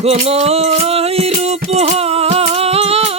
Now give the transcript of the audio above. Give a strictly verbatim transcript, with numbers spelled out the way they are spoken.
রূপ।